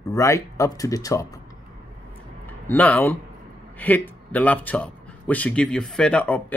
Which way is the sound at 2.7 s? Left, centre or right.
Centre.